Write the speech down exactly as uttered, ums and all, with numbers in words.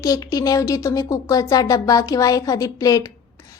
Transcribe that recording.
Cake टीनऐवजी तुम्ही कुकरचा डब्बा किंवा एखादी प्लेट.